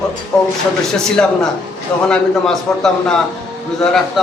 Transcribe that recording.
সদস্য ছিলাম না, তখন আমি নামাজ পড়তাম না, রোজা রাখতাম।